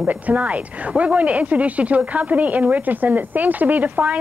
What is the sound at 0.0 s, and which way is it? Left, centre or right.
Speech, right.